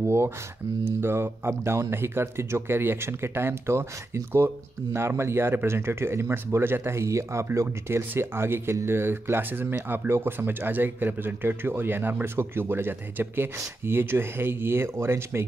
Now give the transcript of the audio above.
वो up down नहीं करती जो कि रिएक्शन के टाइम, तो इनको नॉर्मल या रिप्रेजेंटेटिव एलिमेंट्स बोला जाता है। ये आप लोग डिटेल से आगे के क्लासेस में आप लोगों को समझ आ जाएगा कि रिप्रेजेंटेटिव और या नॉर्मल इसको क्यों बोला जाता है। जबकि ये जो है ये ऑरेंज में।